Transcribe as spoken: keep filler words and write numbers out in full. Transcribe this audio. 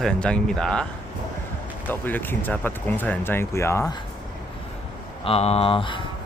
현장입니다. 더블유킹즈 아파트 공사 현장이고요. 어...